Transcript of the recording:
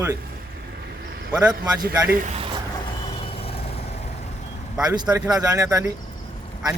परत माझी गाडी 22 तारखेला जाळण्यात आली. आणि.